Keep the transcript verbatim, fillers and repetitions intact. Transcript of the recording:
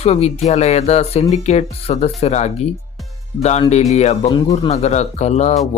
ವಿಶ್ವವಿದ್ಯಾಲಯದ ಸಿಂಡಿಕೇಟ್ ಸದಸ್ಯರಾಗಿ, ದಾಂಡೇಲಿಯ ಬಂಗೂರ್ ನಗರ ಕಲಾ.